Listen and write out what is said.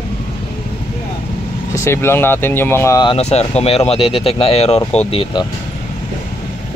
Save lang natin yung mga ano sir, kung meron madedetect na error code dito.